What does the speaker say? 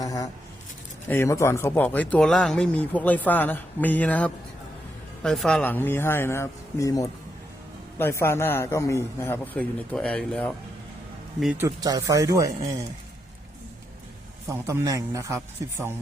นะฮะ เมื่อก่อนเขาบอกไอ้ตัวล่างไม่มีพวกไล่ฝ้านะ มีนะครับ ไล่ฝ้าหลังมีให้นะครับ มีหมด ไล่ฝ้าหน้าก็มีนะครับ ก็เคยอยู่ในตัวแอร์อยู่แล้ว มีจุดจ่ายไฟด้วย สองตำแหน่งนะครับ 12